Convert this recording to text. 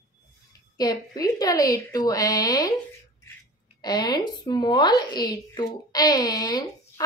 Capital A to N and small a to n.